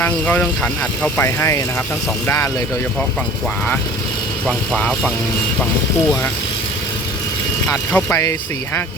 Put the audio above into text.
ช่างก็ต้องขันอัดเข้าไปให้นะครับ ทั้งสองด้านเลยโดยเฉพาะฝั่งขวา ฝั่งคู่ฮะ อัดเข้าไป4-5